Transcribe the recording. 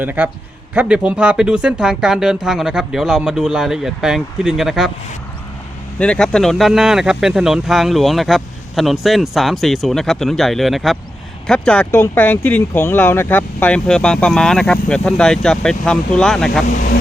นะครับครับเดี๋ยวผมพาไปดูเส้นทางการเดินทางก่อนนะครับ เดี๋ยวเรามาดูรายละเอียดแปลงที่ดินกันนะครับ นี่นะครับถนนด้านหน้านะครับเป็นถนนทางหลวงนะครับ ถนนเส้น 340 นะครับถนนใหญ่เลยนะครับ ครับจากตรงแปลงที่ดินของเรานะครับ ไปอำเภอบางปะมานะครับเผื่อท่านใดจะไปทำธุระนะครับ